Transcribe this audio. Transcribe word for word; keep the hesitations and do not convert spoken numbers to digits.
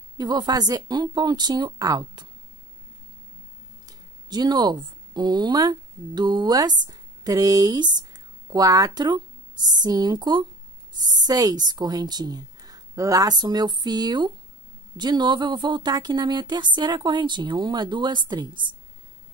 E vou fazer um pontinho alto. De novo, uma, duas, três, quatro, cinco, seis correntinha. Laço meu fio. De novo, eu vou voltar aqui na minha terceira correntinha. Uma, duas, três.